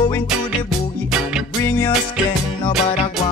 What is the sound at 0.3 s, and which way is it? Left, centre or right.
Music, centre.